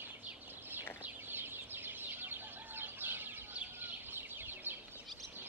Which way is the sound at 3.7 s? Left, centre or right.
Right.